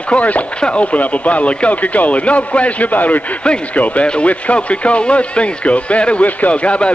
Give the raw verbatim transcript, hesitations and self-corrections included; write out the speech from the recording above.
Of course, open up a bottle of Coca-Cola. No question about it. Things go better with Coca-Cola. Things go better with Coke. How about